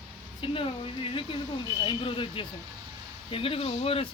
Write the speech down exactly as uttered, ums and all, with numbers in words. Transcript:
சின்ன இது இதுக்கு இதுக்கும் உங்களுக்கு ஐம்பது ரூபா தான் வித்தியாசம். எங்கிட்ட இருக்கிற ஒவ்வொரு.